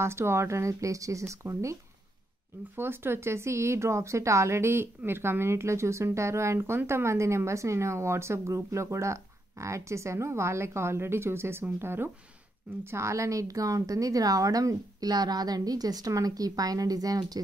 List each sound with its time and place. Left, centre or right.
0.0 s a woman's voice: right